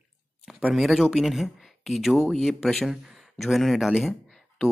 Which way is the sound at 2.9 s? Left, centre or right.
Centre.